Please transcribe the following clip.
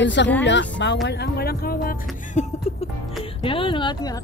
Sa hula, bawal ang walang hawak. Yan ang ating.